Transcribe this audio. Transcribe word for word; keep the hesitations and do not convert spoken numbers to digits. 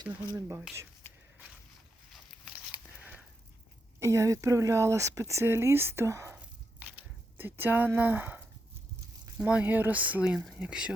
Не бачу. Я відправляла спеціалісту Тетяна Магія рослин, якщо.